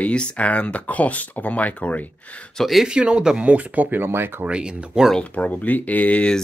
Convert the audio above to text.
And the cost of a Microray. So if you know the most popular microray in the world probably is